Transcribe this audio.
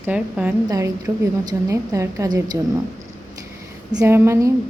পান দারিদ্র্য বিমোচনে তার কাজের জন্য। জার্মানি।